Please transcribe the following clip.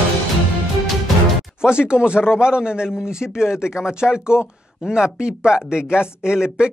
Fue así como se robaron en el municipio de Tecamachalco una pipa de gas LP.